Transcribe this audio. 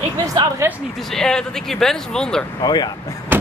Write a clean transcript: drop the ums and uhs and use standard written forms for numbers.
Ik wist het adres niet, dus dat ik hier ben is een wonder. Oh ja.